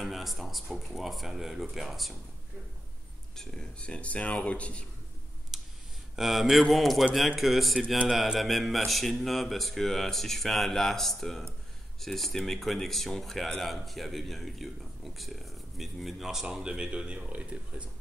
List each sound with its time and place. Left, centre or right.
0.0 s speech: centre
3.3 s speech: centre
5.5 s clicking: centre
6.1 s speech: centre